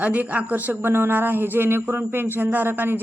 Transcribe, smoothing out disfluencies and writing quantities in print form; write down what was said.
अधिक आकर्षक बनवणार आहे, जेणेकरून पेन्शनधारक आणि.